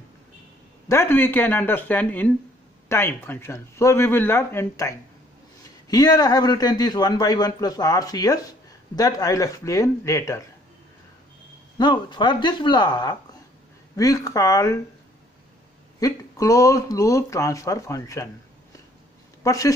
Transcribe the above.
That we can understand in time function. So we will learn in time. Here I have written this 1 by 1 plus RCS that I will explain later. Now for this block we call it closed loop transfer function. But